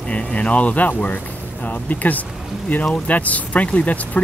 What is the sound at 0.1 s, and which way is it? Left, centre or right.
Speech, left.